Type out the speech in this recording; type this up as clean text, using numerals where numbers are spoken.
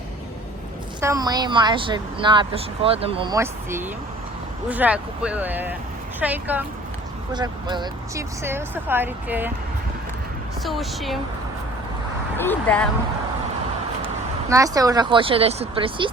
Це ми майже на пішохідному мості. Уже купили шейка, вже купили чіпси, сухарики, суші. І йдемо. Настя вже хоче десь тут присісти.